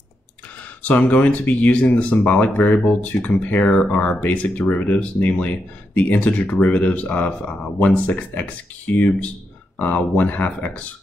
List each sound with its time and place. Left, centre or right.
0.8 s speech: centre